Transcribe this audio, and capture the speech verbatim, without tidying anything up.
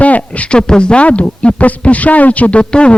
Те, що позаду, і поспішаючи до того,